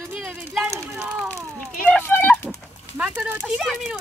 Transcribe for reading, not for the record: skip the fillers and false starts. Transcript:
2021. Mancano 5 minuti.